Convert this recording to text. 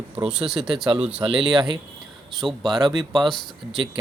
Process इथे चालू झालेली आहे. सो 12वी पास जे.